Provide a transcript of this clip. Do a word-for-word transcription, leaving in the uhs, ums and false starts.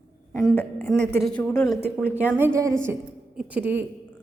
ഉണ്ട്. ഇന്ന് ഇത്തിരി ചൂടുവെള്ളത്തിൽ കുളിക്കാമെന്ന് വിചാരിച്ച് ഇച്ചിരി.